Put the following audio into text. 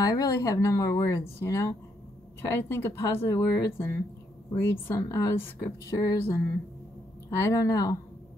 I really have no more words, you know. Try to think of positive words and read some out of scriptures, and I don't know.